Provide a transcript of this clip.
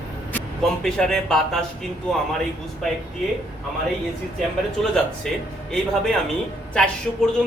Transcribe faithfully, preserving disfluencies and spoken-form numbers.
কম্প্রেসারে বাতাস কিন্তু আমার এই হুস পাইপ দিয়ে আমার এই এসির চেম্বারে চলে যাচ্ছে। এইভাবে আমি চারশো পর্যন্ত।